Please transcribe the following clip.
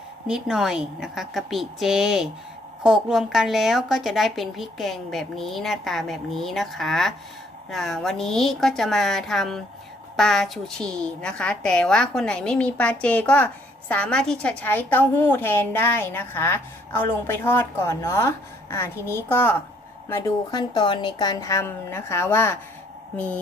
นิดหน่อยนะคะกะปิเจ โขลกรวมกันแล้วก็จะได้เป็นพริกแกงแบบนี้หน้าตาแบบนี้นะคะ วันนี้ก็จะมาทำปลาฉู่ฉี่นะคะ แต่ว่าคนไหนไม่มีปลาเจก็สามารถที่จะใช้เต้าหู้แทนได้นะคะ เอาลงไปทอดก่อนเนาะทีนี้ก็มาดูขั้นตอนในการทำนะคะว่า มี